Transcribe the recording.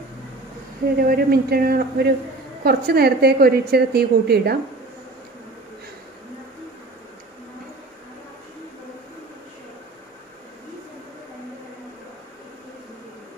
ഒരു മിനിറ്റ്, ഒരു കുറച്ച് നേരത്തേക്ക് ഒരു ഇച്ചിരി തീ കൂട്ടിയിടാം.